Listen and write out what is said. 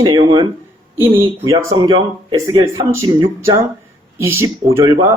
내용은 이미 구약성경 에스겔 36장 25절과